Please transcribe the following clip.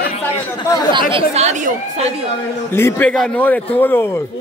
Es sabio, sabio. Lipe ganó de todos.